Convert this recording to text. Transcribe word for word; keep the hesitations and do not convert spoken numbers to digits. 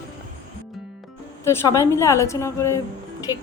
তো সবাই মিলে আলোচনা করে ঠিক।